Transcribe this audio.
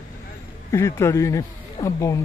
I cittadini abbondano.